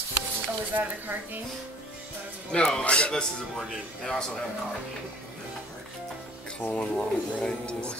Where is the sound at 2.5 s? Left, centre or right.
Centre.